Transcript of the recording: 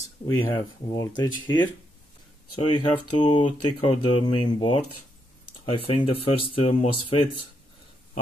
We have voltage here. So you have to take out the main board. I think the first MOSFET.